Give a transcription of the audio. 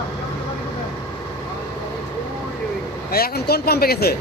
এখন কোন পাম্পে গেছে?